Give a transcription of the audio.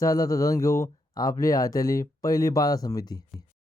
चला तर जाणून घेऊ आपली हाताली पहिली बाजार समिती.